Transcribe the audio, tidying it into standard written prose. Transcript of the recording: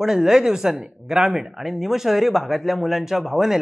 पण लय दिवसांनी ग्रामीण आणि निमशहरी भागातल्या मुलांच्या भावनेला.